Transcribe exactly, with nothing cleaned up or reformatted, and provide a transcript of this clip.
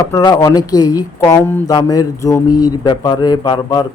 আপনারা অনেকেই কম দামের জমির ব্যাপারে বারবার।